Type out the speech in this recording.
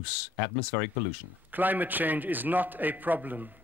Atmospheric pollution. Climate change is not a problem.